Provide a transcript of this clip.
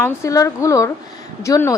কাউন্সিলগুলোর জন্য।